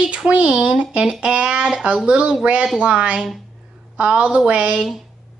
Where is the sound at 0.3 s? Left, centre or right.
Right.